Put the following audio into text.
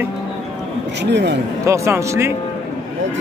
Uchliman. 93lik.